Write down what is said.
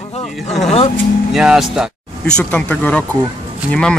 Nie aż tak. Już od tamtego roku nie mamy.